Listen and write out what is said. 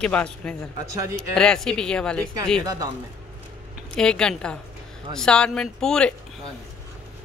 की बात सुने सर। अच्छा जी, रेसिपी के हवाले से। जी। घंटे का दम है। 1 घंटा, 60 मिनट पूरे। हाँ जी।